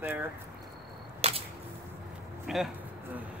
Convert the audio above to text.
There. Yeah.